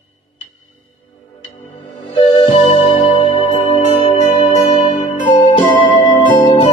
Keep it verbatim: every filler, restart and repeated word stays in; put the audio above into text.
(no speech)